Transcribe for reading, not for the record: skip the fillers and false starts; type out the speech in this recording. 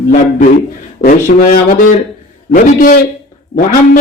লাগবে। ওই সময় আমাদের নবীকে মুহাম্মদ।